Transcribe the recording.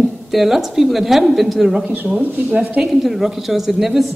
There are lots of people that haven't been to the rocky shores. People have taken to the rocky shores that never